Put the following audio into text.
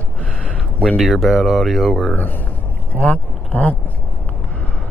Windy or bad audio or...